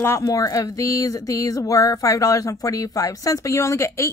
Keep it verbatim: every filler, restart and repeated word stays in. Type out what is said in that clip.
A lot more of these. These were five dollars and forty-five cents, but you only get eight.